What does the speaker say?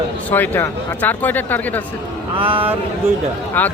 ছয়টা। আচ্ছা, আর কয়টার টার্গেট আছে? আর দুইটা। আর।